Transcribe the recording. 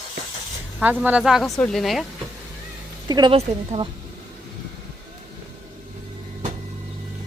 आज मला जागा सोडली नाही का? तिकडे बसते मी, थांबा.